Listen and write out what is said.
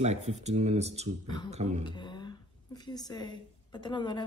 Like 15 minutes too, babe. Come on. Okay. If you say, but then I'm not.